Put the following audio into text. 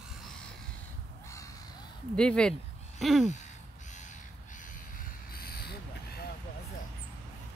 David.